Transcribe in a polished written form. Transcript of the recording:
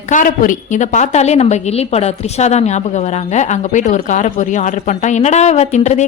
காரப்பொரி இதை பார்த்தாலே நம்ம கில்லி படம் த்ரிஷா தான் ஞாபகம் வராங்க. அங்கே போயிட்டு ஒரு காரப்பொரியும் ஆர்டர் பண்ணிட்டோம். என்னடா இவ தின்றதே.